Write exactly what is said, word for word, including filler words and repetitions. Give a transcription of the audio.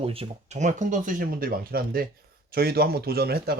이제 막 정말 큰 돈 쓰시는 분들이 많긴 한데 저희도 한번 도전을 했다가.